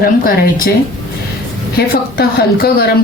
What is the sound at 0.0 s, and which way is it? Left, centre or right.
Speech, left.